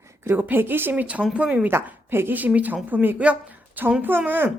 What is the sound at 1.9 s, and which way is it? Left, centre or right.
A woman's voice, right.